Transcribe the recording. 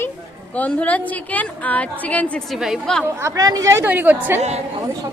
গন্ধরাজ chicken আর chicken 65। বাহ, আপনারা নিজেরাই তৈরি করছেন?